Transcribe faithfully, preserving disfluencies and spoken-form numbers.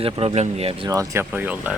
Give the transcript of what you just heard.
Problemdir ya bizim altyapı yollar.